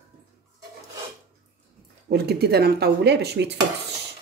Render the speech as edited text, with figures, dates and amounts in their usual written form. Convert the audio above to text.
والقديد أنا مطولة باش ما يتفرتش.